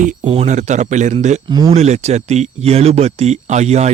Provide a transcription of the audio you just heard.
Owner தரப்பிலிருந்து 3,75,000.